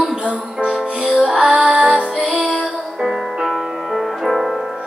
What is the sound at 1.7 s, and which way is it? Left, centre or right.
Music, right.